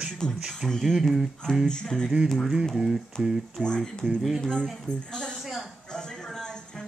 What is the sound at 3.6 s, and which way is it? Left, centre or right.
Music, centre.